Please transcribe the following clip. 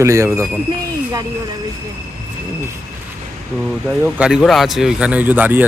চলে যাবে তখন। নেই গাড়ি ঘোড়া বেশি। তো যাই হোক, গাড়ি ঘোড়া আছে ওইখানে, ওই যে দাঁড়িয়ে।